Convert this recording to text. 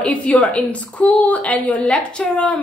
If you're in school and your lecturer